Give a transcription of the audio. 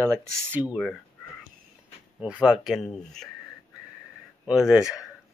Like the sewer. Well, fucking, what is this?